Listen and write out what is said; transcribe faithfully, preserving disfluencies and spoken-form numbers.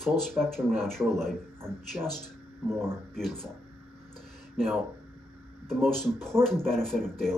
Full spectrum natural light are just more beautiful. Now, the most important benefit of daylight